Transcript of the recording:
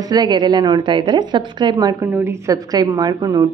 ಹೊಸದಾಗಿ ಯಾರೆಲ್ಲ ನೋಡ್ತಾ ಇದ್ದಾರೆ ಸಬ್ಸ್ಕ್ರೈಬ್ ಮಾಡ್ಕೊಂಡು ನೋಡಿ, ಸಬ್ಸ್ಕ್ರೈಬ್ ಮಾಡ್ಕೊಂಡು.